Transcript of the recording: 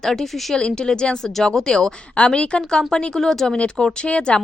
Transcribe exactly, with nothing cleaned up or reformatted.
Artificial intelligence জগতেও American কোম্পানিগুলো dominate করছে, যা।